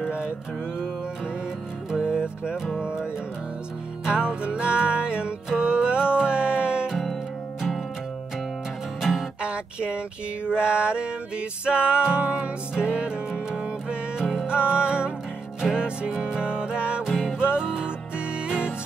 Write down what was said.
Right through me with clairvoyant eyes. I'll deny and pull away. I can't keep writing these songs instead of moving on, 'cause you know that we both did.